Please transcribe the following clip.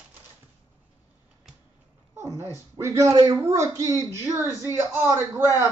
Oh, nice. We've got a rookie jersey autograph.